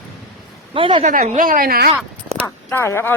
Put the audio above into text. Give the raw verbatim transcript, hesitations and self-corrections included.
ไม่ได้จะแต่งเรื่องอะไรนะ อ่ะได้ครับเอา